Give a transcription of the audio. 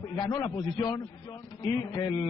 Ganó la posición y el